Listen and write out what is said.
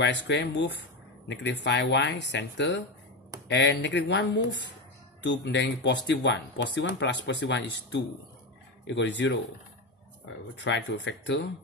Y square move negative 5y center, and negative 1 move to then positive 1. Positive 1 plus positive 1 is 2 equal to 0. I will try to factor.